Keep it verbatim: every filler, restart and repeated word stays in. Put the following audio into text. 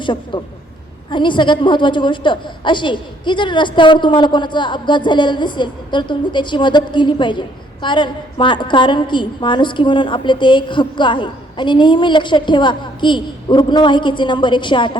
शकतो. आणि सगळ्यात महत्त्वाची गोष्ट अशी की जर रस्त्यावर तुम्हाला कोणाचा अपघात झालेला दिसेल तर तुम्ही त्याची मदत केली पाहिजे, कारण मा कारण की माणुसकी म्हणून आपले ते एक हक्क आहे. आणि नेहमी लक्षात ठेवा की रुग्णवाहिकेचे नंबर एकशे आठ.